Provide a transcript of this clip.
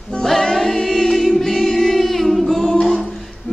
Laimingu.